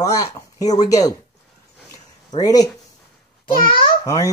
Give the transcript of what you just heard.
All right, here we go. Ready? Go.